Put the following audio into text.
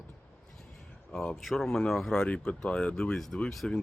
А вчора мене аграрій питає: дивись, дивився він.